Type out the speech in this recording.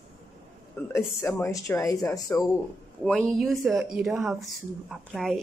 It's a moisturizer, so when you use it, you don't have to apply